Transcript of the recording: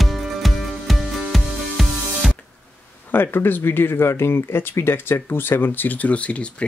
Hi, today's video regarding HP DeskJet 2700 series printer.